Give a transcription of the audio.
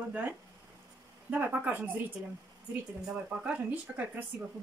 Да? Давай покажем зрителям. Зрителям давай покажем. Видишь, какая красивая.